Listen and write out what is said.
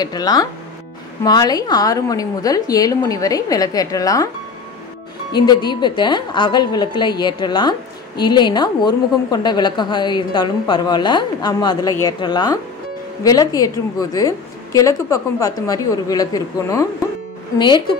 ஏற்றலாம். மாலை 6 மணி முதல் 7 மணி வரை விளக்கேற்றலாம். இந்த தீபத்தை அகல் விளக்கில் ஏற்றலாம். இல்லைன்னா ஒரு முகம் கொண்ட விளக்காக இருந்தாலும் பரவாயில்ல, நம்ம அதில் ஏற்றலாம். விளக்கு ஏற்றும் போது கிழக்கு பக்கம் பார்த்த மாதிரி ஒரு விளக்கு இருக்கணும். மேற்கு